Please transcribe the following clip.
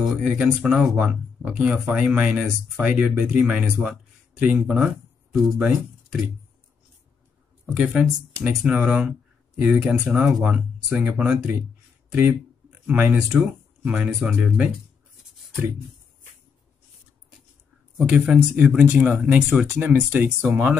இது கேன்சல் பண்ணால் 1. ஓகேங்க, 5 minus 5 divide by 3 minus 1, 3 பண்ணால் 2 by 3. Okay friends, next என்ன வரும்? இது கேன்சல்னா 1. ஸோ இங்கே போனால் 3, 3 minus 2 minus 1 divide by 3. Okay friends, இது புரிஞ்சுங்களா? நெக்ஸ்ட் ஒரு சின்ன மிஸ்டேக். ஸோ